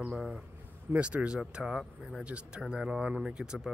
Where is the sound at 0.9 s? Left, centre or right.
Centre.